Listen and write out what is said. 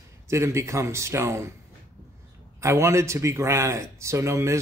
didn't become stone. I wanted to be granite, so no